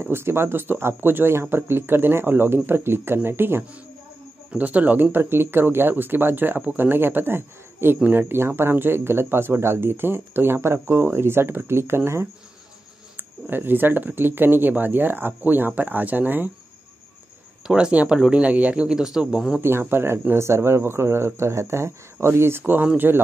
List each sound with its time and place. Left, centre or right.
0.0 s speech: right
4.5 s speech: right
13.1 s speech: right
17.6 s speech: centre
19.6 s speech: right